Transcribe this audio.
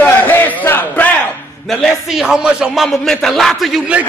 Headshot, bow. Now let's see how much your mama meant a lot to you, nigga.